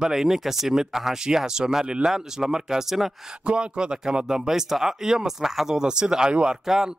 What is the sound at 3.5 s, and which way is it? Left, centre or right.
Speech, right.